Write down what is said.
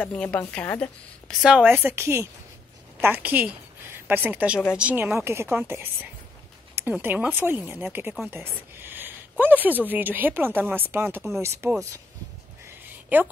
Da minha bancada. Pessoal, essa aqui tá aqui, parecendo que tá jogadinha, mas o que que acontece? Não tem uma folhinha, né? O que que acontece? Quando eu fiz o vídeo replantando umas plantas com meu esposo, eu